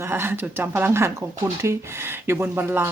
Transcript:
นะคะจดจำพลังงานของคุณที่อยู่บนบัลลังก์